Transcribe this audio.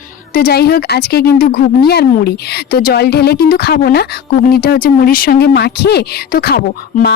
তো যাই হোক, আজকে কিন্তু ঘুগনি আর মুড়ি, তো জল ঢেলে কিন্তু খাবো না, ঘুগনিটা হচ্ছে মুড়ির সঙ্গে মাখিয়ে তো খাবো। মা।